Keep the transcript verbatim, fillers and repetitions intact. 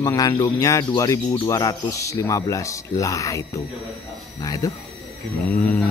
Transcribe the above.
Mengandungnya dua ribu dua ratus lima belas lah itu. Nah itu. Hmm.